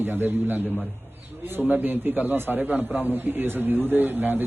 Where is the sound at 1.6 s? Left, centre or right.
Right.